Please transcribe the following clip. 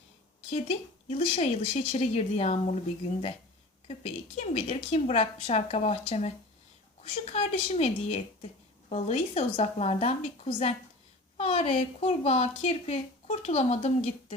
Kedi yılışa yılışa içeri girdi yağmurlu bir günde. Köpeği kim bilir kim bırakmış arka bahçeme. Kuşu kardeşim hediye etti. Balığı ise uzaklardan bir kuzen. Fare, kurbağa, kirpi, kurtulamadım gitti.